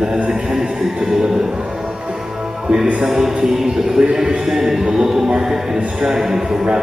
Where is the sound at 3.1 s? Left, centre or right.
Centre.